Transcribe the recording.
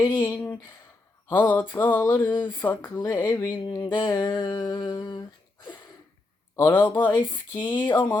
Hatıraları saklı evinde. Araba eski ama.